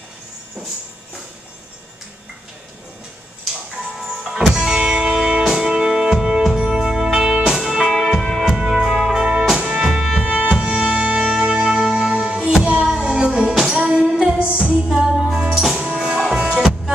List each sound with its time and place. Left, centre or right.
3.9 s music: centre
7.5 s music: centre
8.5 s music: centre
9.8 s music: centre
10.2 s music: right
10.5 s music: centre